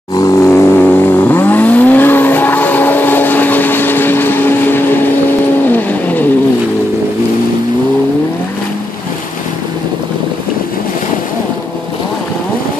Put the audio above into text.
(no speech)